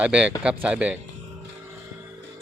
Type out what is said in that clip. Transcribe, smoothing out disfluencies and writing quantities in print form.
ายแบกครับสายแบก